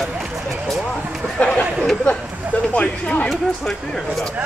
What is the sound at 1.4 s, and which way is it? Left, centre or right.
Speech, centre.